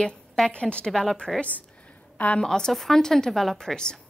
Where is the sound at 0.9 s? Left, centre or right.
Centre.